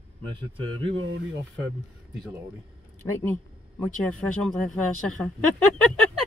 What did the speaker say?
Maar is het ruwe olie of dieselolie? Weet ik niet. Moet je even zo meteen even zeggen.